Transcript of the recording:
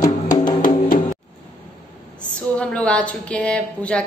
सो हम लोग आ चुके हैं पूजा।